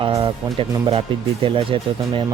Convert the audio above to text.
Contact number આપી જ દીધેલા છે, તો તમે એમાં.